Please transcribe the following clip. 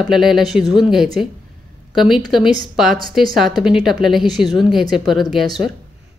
आपल्याला याला शिजवून घ्यायचे. कमीत कमी 5 ते 7 मिनिट आपल्याला हे शिजवून घ्यायचे परत गॅसवर.